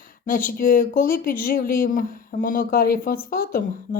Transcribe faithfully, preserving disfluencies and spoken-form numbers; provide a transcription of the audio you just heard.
Значить, е, коли підживлюємо монокалій фосфатом,